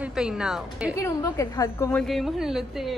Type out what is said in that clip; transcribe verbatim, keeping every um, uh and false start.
El peinado. Yo quiero un bucket hat como el que vimos en el hotel.